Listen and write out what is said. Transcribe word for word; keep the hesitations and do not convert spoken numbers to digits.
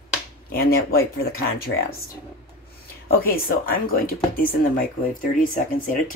And that white for the contrast. Okay, so I'm going to put these in the microwave thirty seconds at a time.